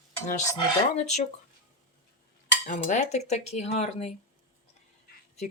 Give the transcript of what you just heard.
Наш сніданочок. Омлетик такий гарний.